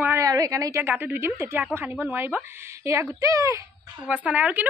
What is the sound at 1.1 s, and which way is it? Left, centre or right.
Speech, right.